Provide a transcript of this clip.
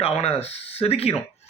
அவனை செதுக்கிரும்.